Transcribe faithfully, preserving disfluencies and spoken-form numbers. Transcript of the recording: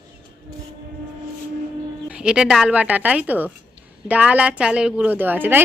এটা ডাল বাটা, তাই তো? ডাল আর চালের গুঁড়ো দেওয়া আছে, তাই?